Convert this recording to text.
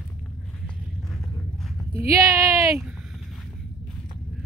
Yay!